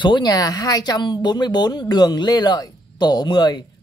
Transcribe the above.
Số nhà 244 đường Lê Lợi, tổ 10.